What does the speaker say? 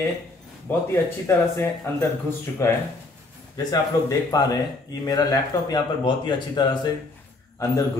बहुत ही अच्छी तरह से अंदर घुस चुका है। जैसे आप लोग देख पा रहे हैं कि मेरा लैपटॉप यहाँ पर बहुत ही अच्छी तरह से अंदर घुस।